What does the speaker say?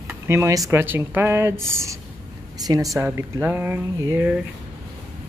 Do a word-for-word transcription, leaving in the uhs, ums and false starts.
May mga scratching pads. Sinasabit lang here.